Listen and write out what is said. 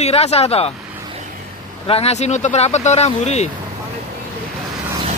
Rasah to. Ra ngasih nutup rapet ora mburi.